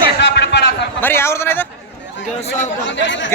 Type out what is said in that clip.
ಮರಿ ಯಾವ್ದನ ಇದು?